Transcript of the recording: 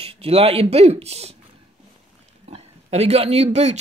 Do you like your boots? Have you got new boots?